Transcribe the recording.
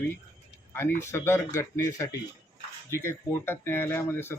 आणि सदर घटनेसाठी जी काही कोर्टात न्यायालयामध्ये.